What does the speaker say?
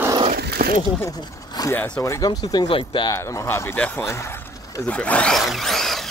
Yeah, so when it comes to things like that, the Mojave definitely is a bit more fun.